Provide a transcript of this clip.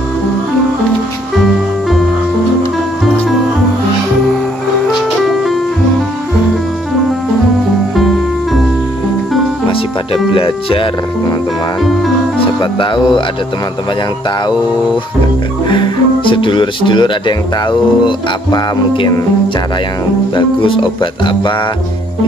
Masih pada belajar teman-teman. Siapa tahu ada teman-teman yang tahu, sedulur-sedulur ada yang tahu apa mungkin cara yang bagus, obat apa.